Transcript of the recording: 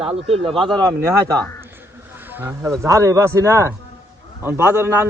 আলু তুললে বাজারে আমি নেহাইতা, হ্যাঁ, ঝাড়ে বাসি না বাজারে না।